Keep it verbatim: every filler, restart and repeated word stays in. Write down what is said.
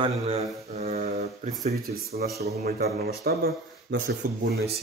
Представительство нашего гуманитарного штаба, нашей футбольной.